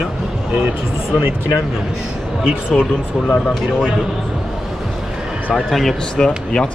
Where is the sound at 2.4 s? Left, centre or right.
Right.